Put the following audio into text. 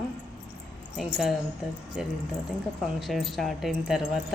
ఇంకా అదంతా జరిగిన తర్వాత ఇంకా ఫంక్షన్ స్టార్ట్ అయిన తర్వాత.